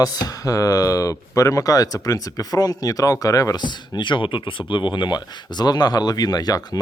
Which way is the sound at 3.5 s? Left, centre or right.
Left.